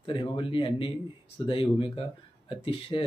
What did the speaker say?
तर हेमा मालिनी यांनी सुद्धा ही भूमिका अतिशय.